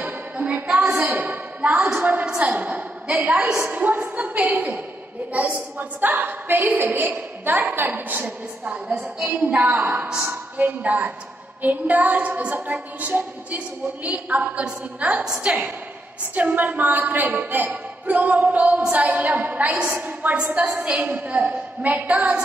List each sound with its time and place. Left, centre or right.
0.0 s music: right
1.1 s a woman's voice: right